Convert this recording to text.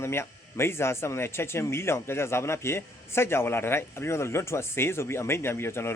သမျှ မိစ္ဆာစက်မှန်ချက်ချင်းမီးလောင်ပြကြဇာပနာဖြစ်စัจ java လာတိုက်အပြောလွတ်ထွက်စေဆိုပြီးအမိန့်ပြန်ပြီးတော့ကျွန်တော်။